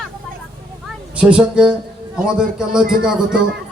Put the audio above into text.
সেই সঙ্গে আমাদের কেল্লায় থেকে আগত।